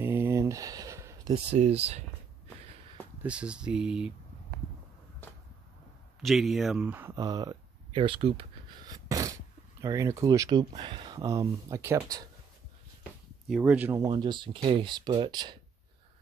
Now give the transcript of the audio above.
And this is the JDM air scoop or intercooler scoop. I kept the original one just in case, but